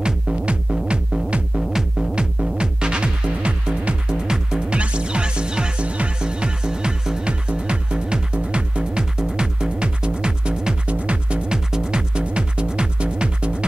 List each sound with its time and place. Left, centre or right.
0.0 s music: right
1.7 s music: centre
2.1 s music: right
11.5 s music: centre